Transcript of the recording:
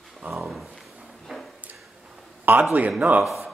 Oddly enough,